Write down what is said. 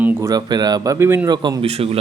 ঘোরাফেরা বা বিভিন্ন রকম বিষয়গুলো।